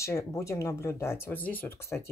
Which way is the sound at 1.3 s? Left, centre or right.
Left.